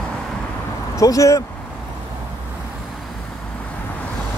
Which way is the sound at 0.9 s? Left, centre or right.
Left.